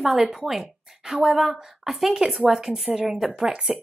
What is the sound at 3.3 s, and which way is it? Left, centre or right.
Speech, right.